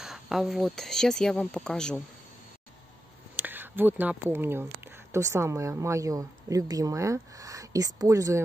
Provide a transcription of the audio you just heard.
А вот сейчас я вам покажу. Вот, напомню, то самое мое любимое, используем.